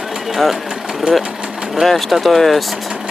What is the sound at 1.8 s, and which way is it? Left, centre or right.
Speech, centre.